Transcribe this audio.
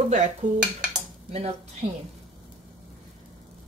ربع كوب من الطحين.